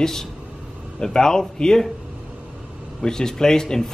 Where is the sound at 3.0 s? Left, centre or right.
Centre.